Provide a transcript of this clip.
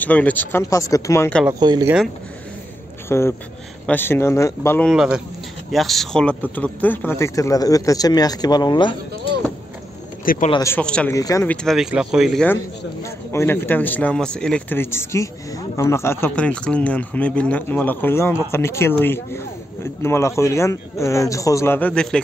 Chiroyli chiqqan, pastga tumankalar qo'yilgan. Xo'p, mashinani ballonlari yaxshi holatda turibdi. Protektorlari o'rtacha, мягкий ballonlar. Tepalari shoxchalik ekan, ветровик lar qo'yilgan. Oyna ko'targichlar hammasi электрический. Mana bunaqa akvaprint qilingan mebel nimalar qo'yilgan, bu yoqqa nikelli nimalar qo'yilgan, jihozlari.